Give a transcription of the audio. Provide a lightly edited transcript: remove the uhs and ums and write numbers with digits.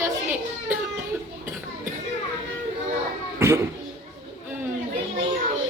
असणे.